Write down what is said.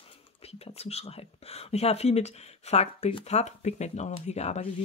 Viel Platz zum Schreiben. Und ich habe viel mit Farbpigmenten auch noch hier gearbeitet.